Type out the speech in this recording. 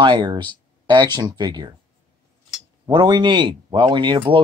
Myers action figure. What do we need? Well, we need a blow